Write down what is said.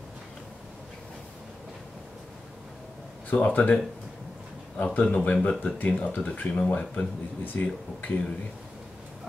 So after that, after November 13, after the treatment, what happened? Is he okay already?